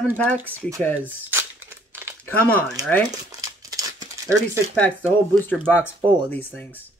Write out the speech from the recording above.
Packs? Because, come on, right? 36 packs, the whole booster box full of these things.